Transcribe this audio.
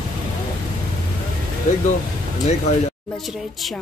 फेंक दो, नहीं खाए। बज रहे 4।